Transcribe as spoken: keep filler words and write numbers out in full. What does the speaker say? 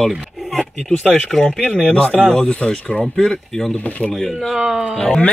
I tu staviš krompir na jednu stranu. Da, i ovde staviš krompir i onda bukvalno jedeš. No.